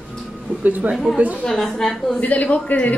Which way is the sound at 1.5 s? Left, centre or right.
Centre.